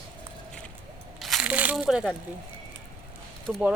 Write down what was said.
টুমটুম করে কাটবি, একটু বড়।